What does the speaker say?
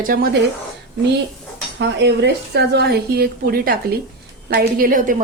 त्याच्यामध्ये मी हा एव्हरेस्टचा जो आहे ही एक पुडी टाकली. लाईट गेले होते.